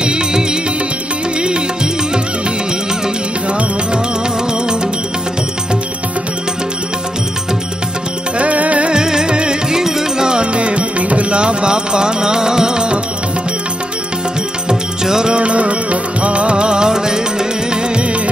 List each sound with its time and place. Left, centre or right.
0.0 s music: right
3.4 s music: right
8.4 s music: right
9.0 s music: right
9.7 s music: centre
10.2 s music: right
14.7 s music: right
15.3 s music: right
17.9 s music: right